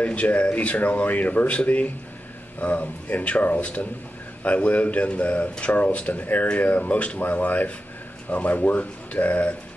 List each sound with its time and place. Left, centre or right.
0.0 s speech: left